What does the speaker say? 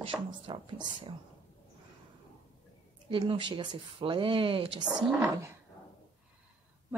Deixa eu mostrar o pincel. Ele não chega a ser flat, assim, olha.